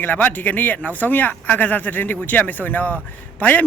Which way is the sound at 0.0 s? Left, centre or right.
Left.